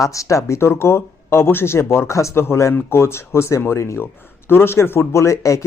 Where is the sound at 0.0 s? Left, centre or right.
Left.